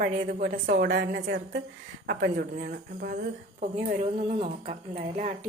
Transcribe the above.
പഴയതുപോലെ സോഡ തന്നെ ചേർത്ത് അപ്പം ചുടുന്നതാണ്. അപ്പോൾ അത് പൊങ്ങി വരുമെന്നൊന്ന് നോക്കാം. എന്തായാലും ആട്ടി.